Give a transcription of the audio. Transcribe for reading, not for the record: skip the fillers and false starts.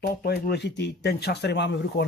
To je důležitý, ten čas, který máme v rukou.